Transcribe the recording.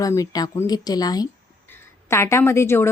मीठ टाकून घेतलेलं आहे. ताटामध्ये जेवढं